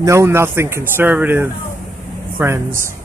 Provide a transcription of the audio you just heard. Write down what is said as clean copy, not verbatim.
Know-nothing conservative friends.